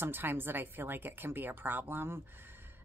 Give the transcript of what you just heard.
Sometimes that I feel like it can be a problem.